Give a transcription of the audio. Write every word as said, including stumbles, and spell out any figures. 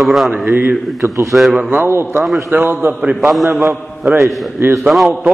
Събрание. И като се е върнало, там е щела да припадне в рейса. И е станало.